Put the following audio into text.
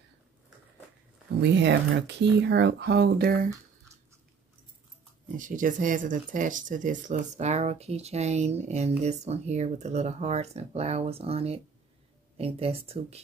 We have her key holder. And she just has it attached to this little spiral keychain and this one here with the little hearts and flowers on it. I think that's too cute.